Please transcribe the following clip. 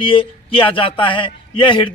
लिए किया जाता है। यह।